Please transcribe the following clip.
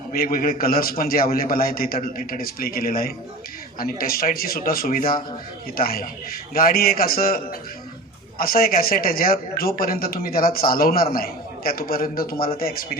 वेगवेगळे कलर्स पण जे अवेलेबल आहेत ते इथं डिस्प्ले केलेलं आहे आणि टेस्ट राईडची सुद्धा सुविधा इथं आहे. गाडी एक असं एक ॲसेट आहे, जोपर्यंत तुम्ही त्याला चालवणार नाही तोपर्यंत तुम्हाला त्या एक्सपिरियन्स.